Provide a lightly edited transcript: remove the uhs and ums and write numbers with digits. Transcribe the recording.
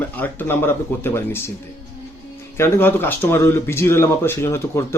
আরেকটা নাম্বার আপনি করতে পারেন নিশ্চিন্তে। কেন হয়তো কাস্টমার রইলো, বিজি রইলাম আপনার, সেই জন্য হয়তো করতে।